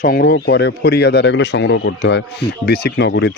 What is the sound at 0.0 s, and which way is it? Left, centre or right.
Speech, left.